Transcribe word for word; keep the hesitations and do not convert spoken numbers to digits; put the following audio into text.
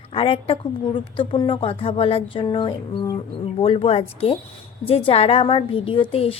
আর একটা খুব গুরুত্বপূর্ণ কথা বলার জন্য বলবো আজকে, যে যারা আমার ভিডিওতে এসে।